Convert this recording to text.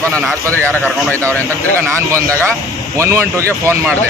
ನಾನು ಆಸ್ಪತ್ರೆಗೆ ಯಾರೋ ಕರ್ಕೊಂಡು ಹೋಯ್ತವ್ರೆ ಅಂತ. ತಿರ್ಗಾ ನಾನು ಬಂದಾಗ 112ಗೆ ಫೋನ್ ಮಾಡಿದೆ.